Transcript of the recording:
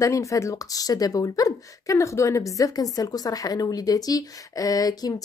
في هذا الوقت الشتا دابا والبرد كناخذو أنا بزاف، كنستهلكو صراحة أنا وليداتي.